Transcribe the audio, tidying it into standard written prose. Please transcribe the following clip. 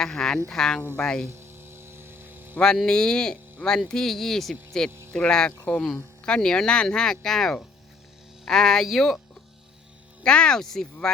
อาหารทางใบ วันนี้วันที่ 27 ตุลาคมข้าวเหนียวน่าน 59 อายุ 90 วัน